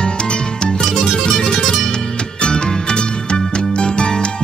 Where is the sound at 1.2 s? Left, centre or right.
Left.